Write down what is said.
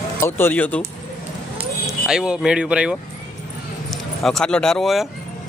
આવતો રહ્યો તું, આવ્યો મેળી ઉપર આવ્યો. હવે ખાટલો ઢારવો હોય.